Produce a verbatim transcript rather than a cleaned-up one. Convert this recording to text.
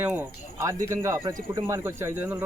మేము ఆర్థికంగా ప్రతి కుటుంబానికి వచ్చి ఐదు వందల.